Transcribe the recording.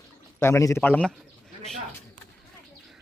তাই আমরা নিয়ে যেতে পারলাম না।